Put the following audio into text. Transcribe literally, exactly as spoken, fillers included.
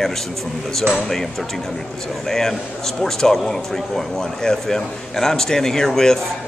Anderson from The Zone, A M thirteen hundred The Zone, and Sports Talk one oh three point one F M. And I'm standing here with...